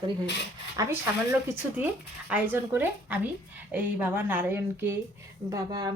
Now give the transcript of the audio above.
হয়ে যায়। আমি সামান্য কিছু দিয়ে আয়োজন করে আমি এই বাবা নারায়ণকে, বাবা।